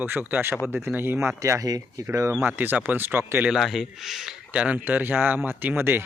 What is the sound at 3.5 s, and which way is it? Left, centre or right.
Speech, centre.